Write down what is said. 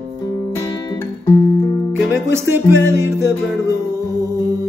Que me cueste pedirte perdón.